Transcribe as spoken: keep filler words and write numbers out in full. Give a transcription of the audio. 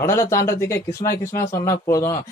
கடலை தாண்டறதுக்கே கிருஷ்ணா கிருஷ்ணா சொன்னா போதும்.